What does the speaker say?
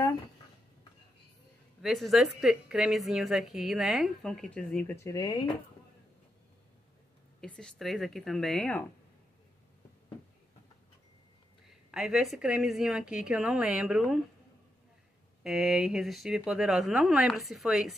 Vê esses dois cremezinhos aqui, né? Foi um kitzinho que eu tirei. Esses três aqui também, ó. Aí veio esse cremezinho aqui que eu não lembro. É irresistível e poderosa. Não lembro se